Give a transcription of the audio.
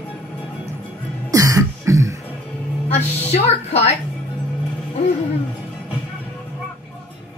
A shortcut?